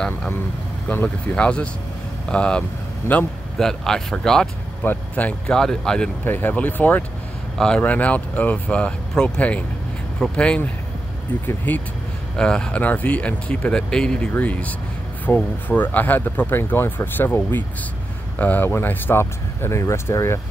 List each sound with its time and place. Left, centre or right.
1.0 s speech: centre
3.0 s a man's voice: left
3.5 s speech: centre
5.6 s speech: centre
6.2 s speech: left
7.5 s speech: centre
12.4 s speech: centre; by 20.3 s left